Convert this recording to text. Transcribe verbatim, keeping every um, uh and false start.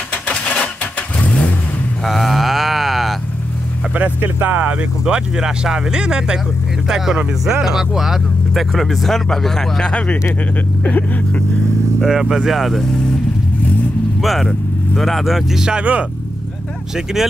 Ah! Aí parece que ele tá meio com dó de virar a chave ali, né? Ele tá, ele tá, ele tá economizando? Ele tá magoado. Ele tá economizando pra virar a chave? É, rapaziada. Mano, douradão aqui, chave, ô. Achei que não ia